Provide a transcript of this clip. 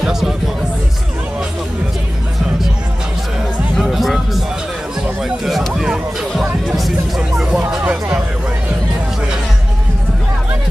That's our CEO of our company. That's Johnson. You know what I'm saying? Yeah, bro. That's our landlord right there. Yeah. You can see some of Milwaukee best out here right now. You know what I'm saying?